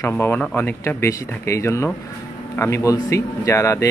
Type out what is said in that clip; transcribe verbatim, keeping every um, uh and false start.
সম্ভাবনা অনেকটা বেশি থাকে। এই জন্য আমি বলছি যারা।